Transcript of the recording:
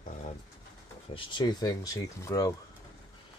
There's two things he can grow.